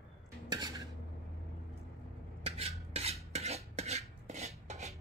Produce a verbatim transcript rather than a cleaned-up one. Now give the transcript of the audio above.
(no speech)